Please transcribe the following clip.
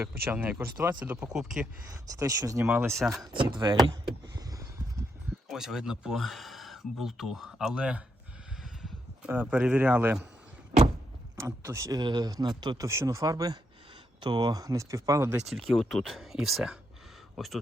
Як почав нею користуватися до покупки, це те, що знімалися ці двері. Ось видно по болту. Але перевіряли на товщину фарби, то не співпало десь тільки отут і все. Ось тут.